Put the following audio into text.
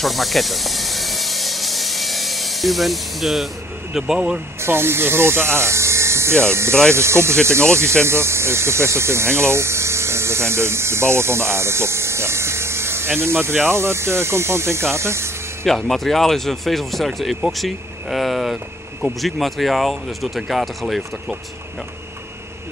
Soort maquette. U bent de bouwer van de grote A. Ja, het bedrijf is Composite Technology Center, is gevestigd in Hengelo. En we zijn de bouwer van de A, dat klopt. Ja. En het materiaal dat komt van TenCate? Ja, het materiaal is een vezelversterkte epoxy, composietmateriaal, dat is door TenCate geleverd, dat klopt. Ja.